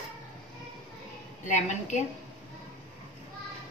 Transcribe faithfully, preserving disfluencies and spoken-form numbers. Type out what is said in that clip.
Lemon के।